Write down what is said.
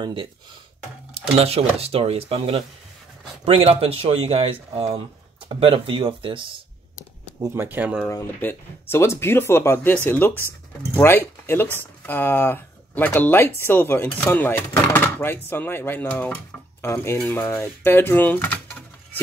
It. I'm not sure what the story is, but I'm gonna bring it up and show you guys a better view of this. Move my camera around a bit. So what's beautiful about this, it looks bright. It looks like a light silver in sunlight, like on the bright sunlight. Right now, I'm in my bedroom. So